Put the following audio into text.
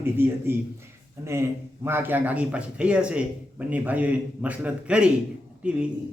લીધી હતી અને માં ક્યાંક આગી પાછી થઈ હશે. બંને ભાઈઓએ મસલત કરી ટીવી.